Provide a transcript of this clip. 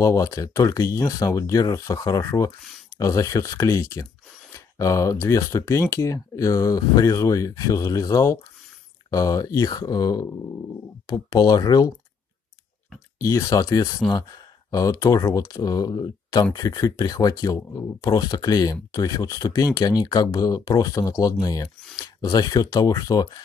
Тяжеловатые. Только единственное, вот держится хорошо за счет склейки. Две ступеньки, фрезой все залезал, их положил и, соответственно, тоже вот там чуть-чуть прихватил просто клеем. То есть вот ступеньки, они как бы просто накладные. За счет того, что